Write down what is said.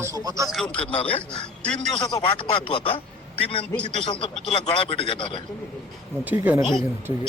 सोबतच घेऊन फिरणार आहे. 3 दिवसाचा वाट पाहतो आता. 3 दिवसानंतर मी तुला गळा भेट घेणार आहे. ठीक आहे ना, ठीक आहे ना, ठीक आहे.